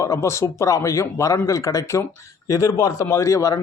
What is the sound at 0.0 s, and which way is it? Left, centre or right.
A man's voice, left.